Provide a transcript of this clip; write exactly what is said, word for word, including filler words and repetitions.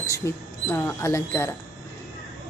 ಲಕ್ಷ್ಮಿ ಅಲಂಕಾರ.